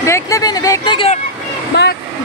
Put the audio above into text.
Bekle beni, bekle gör. Bak.